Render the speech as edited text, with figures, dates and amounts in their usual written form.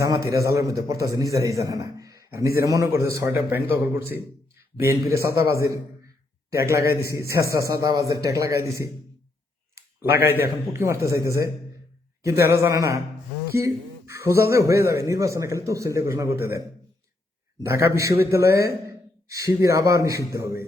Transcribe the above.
জামাতিরা জালের মধ্যে পড়তেছে, নিজেরাই জানে না। আর নিজেরা মনে করছে 6টা ব্যাংক দখল করছি, বিএনপির চাঁদাবাজির ট্যাগ লাগাই দিছি, ছেঁচড়া চাঁদাবাজির ট্যাগ লাগাই দিছি, লাগাই দিয়ে এখন পুটকি মারতে চাইতেছে। কিন্তু এরা জানে না কি সোজা যে হয়ে যাবে। নির্বাচনে খালি তফসিলটা ঘোষণা করতে দেন। ঢাকা বিশ্ববিদ্যালয়ে শিবির আবার নিষিদ্ধ হবে।